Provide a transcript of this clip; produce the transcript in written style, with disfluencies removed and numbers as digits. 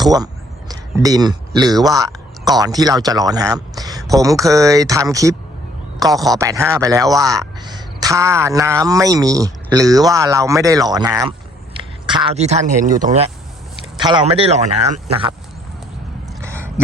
ท่วม ดินหรือว่าก่อนที่เราจะหล่อน้ำผมเคยทำคลิปกข85ไปแล้วว่า ถ้าน้ำไม่มีหรือว่าเราไม่ได้หล่อน้ำ ข้าวที่ท่านเห็นอยู่ตรงเนี้ย ถ้าเราไม่ได้หล่อน้ำนะครับ